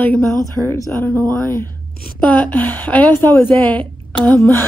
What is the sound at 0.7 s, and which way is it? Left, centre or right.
A woman's voice, centre.